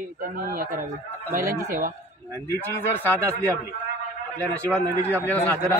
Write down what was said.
त्यांनी हे करावी बैलांची सेवा? नंदीची जर साथ असली आपली, आपल्या नशिबात नंदीची आपल्याला साथ जर.